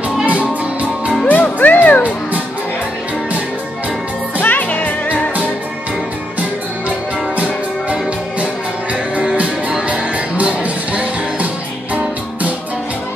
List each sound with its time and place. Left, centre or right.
0.2 s music: right
1.2 s music: left
4.4 s music: left
9.4 s music: right